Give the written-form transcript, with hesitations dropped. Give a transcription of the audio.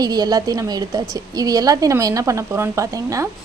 இது எல்லாத்தையும் நம்ம எடுத்தாச்சு. இது எல்லாத்தையும் நம்ம என்ன பண்ண போகிறோம்னு பார்த்தீங்கன்னா,